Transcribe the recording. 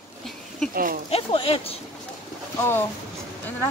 F o H. Oh.